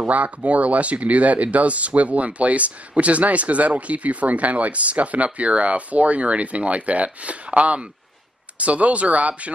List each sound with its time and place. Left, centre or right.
0.0 s speech: right